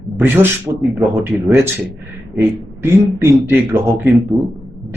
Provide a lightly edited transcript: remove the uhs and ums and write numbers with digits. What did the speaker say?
বৃহস্পতি গ্রহটি রয়েছে। এই তিনটে গ্রহ কিন্তু।